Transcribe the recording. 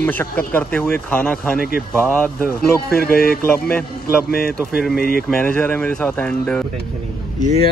मशक्क़त करते हुए खाना खाने के बाद हम लोग फिर गए क्लब में। क्लब में तो फिर मेरी एक मैनेजर है मेरे साथ एंड ये।